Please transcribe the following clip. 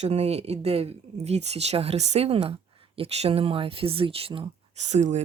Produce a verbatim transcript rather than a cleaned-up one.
Не йде відсіч агресивна, якщо немає фізично сили.